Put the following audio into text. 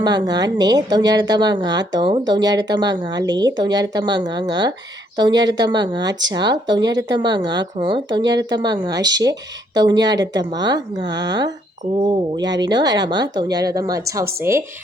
3.52 3.53 3.54 3.55 3.56 3.59 3.58 3.59ရပြီနော်။အဲ့ဒါမှ3.60။